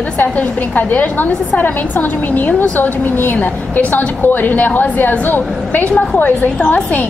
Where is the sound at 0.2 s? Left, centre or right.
Left.